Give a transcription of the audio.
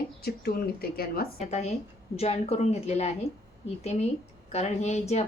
चिकटवून घेते कॅनव्हास. आता हे जॉईन करून घेतलेलं आहे इथे मी, कारण हे जे.